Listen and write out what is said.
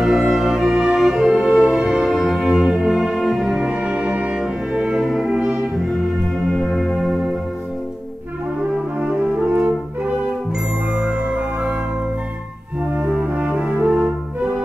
(no speech)